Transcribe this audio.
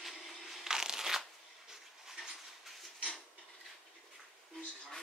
Whose car?